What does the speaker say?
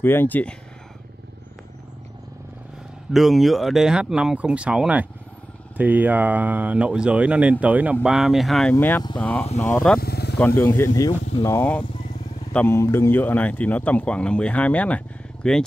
Quý anh chị. Đường nhựa DH506 này thì nội giới nó lên tới là 32 m đó, nó rất, còn đường hiện hữu nó tầm đường nhựa này thì nó tầm khoảng là 12 m này quý anh.